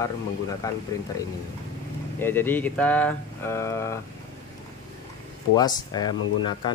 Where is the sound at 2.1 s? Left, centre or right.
Centre.